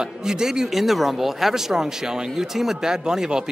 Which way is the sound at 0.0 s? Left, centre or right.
Centre.